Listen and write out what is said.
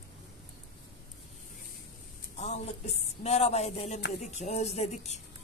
Anlık biz merhaba edelim dedik, özledik.